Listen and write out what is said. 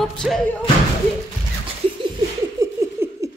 Przejął.